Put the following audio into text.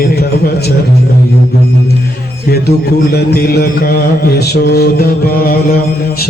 തവ ചരണയുഗം. യദുകുലതിലക യശോദബാല.